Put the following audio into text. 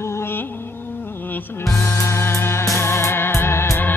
ងស្នេហ៍។